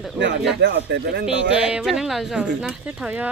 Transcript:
Ti ces Vaj Neeb los zaum no, tej thaum yog.